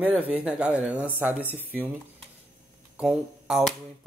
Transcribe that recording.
Primeira vez, né, galera, lançado esse filme com áudio em